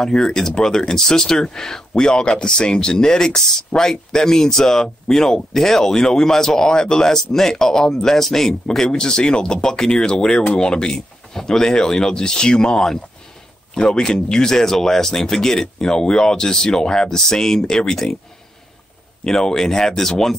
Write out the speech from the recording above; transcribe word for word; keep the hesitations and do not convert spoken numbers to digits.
Here is brother and sister. We all got the same genetics, right? That means, uh, you know, hell, you know, we might as well all have the last name. Uh, last name. Okay, we just say, you know, the Buccaneers or whatever we want to be. What the hell, you know, just human. You know, we can use that as a last name. Forget it. You know, we all just, you know, have the same everything, you know, and have this one.